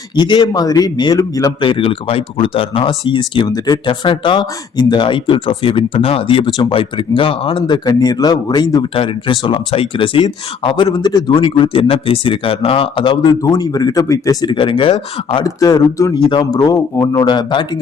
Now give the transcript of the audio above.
இதே மாதிரி மேலும் இளம் பிளேயர்களுக்கு வாய்ப்பு கொடுத்தாருன்னா சிஎஸ்கே வந்துட்டு டெஃபினட்டா இந்த ஐபிஎல் ட்ராஃபியை வின் பண்ண அதிகபட்சம் வாய்ப்பு இருக்குங்க. ஆனந்த கண்ணீர்ல உறைந்து விட்டார் என்றே சொல்லலாம் சாய்க் ரசீத். அவர் வந்துட்டு தோனி குறித்து என்ன பேசியிருக்காருன்னா, அதாவது தோனி இவர்கிட்ட போய் பேசியிருக்காருங்க, அடுத்த ருத்து நீதான் ப்ரோ, உன்னோட பேட்டிங்.